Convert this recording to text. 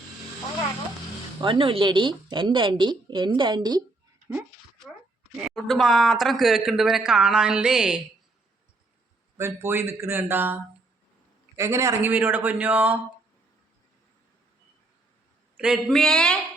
ഒന്നുമില്ലേടി. എന്റെ ആൻറ്റി, എന്റെ anti. Food മാത്രം കേൾക്കുന്നുണ്ട്, ഇവനെ കാണാനില്ലേ? ഇവൻ പോയി നിൽക്കണ കണ്ടാ. എങ്ങനെ ഇറങ്ങി വരുവിടെ പൊന്നോ? റെഡ്മിയേ.